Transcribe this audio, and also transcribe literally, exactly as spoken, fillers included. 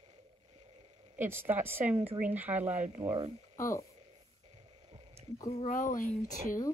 It's that same green highlighted word. Oh. Growing too.